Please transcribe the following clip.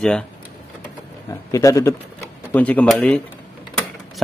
Ya. Nah, kita tutup kunci kembali.